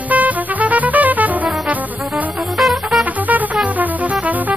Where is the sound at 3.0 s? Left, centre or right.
Right.